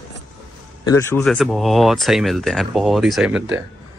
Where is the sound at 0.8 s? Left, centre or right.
Centre.